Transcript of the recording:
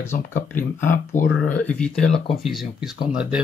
Exemple K'1 pour éviter la confusion, puisqu'on a déjà.